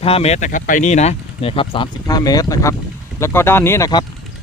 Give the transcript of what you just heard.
เมตรนะครับ ไปนี่นะเนี่ยครับ35 เมตรนะครับ แล้วก็ด้านนี้นะครับ